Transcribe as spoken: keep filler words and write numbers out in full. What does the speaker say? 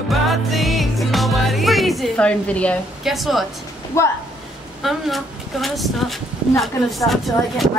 About things nobody Freezing. Phone video. Guess what? What? I'm not gonna stop. Not gonna stop till I get my